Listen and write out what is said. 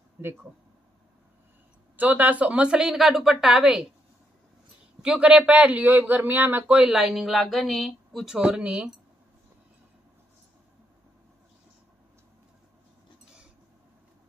देखो 1400 मसलिन का दुपट्टा है बे, क्यूकरे पहर लियो गर्मियां में, कोई लाइनिंग लागे नहीं, कुछ और नहीं।